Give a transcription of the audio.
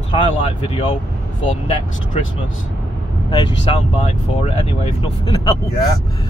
Highlight video for next Christmas. There's your soundbite for it anyway, if nothing else. Yeah.